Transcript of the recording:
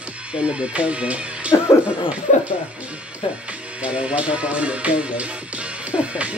Under the cover. Gotta watch out for undercover.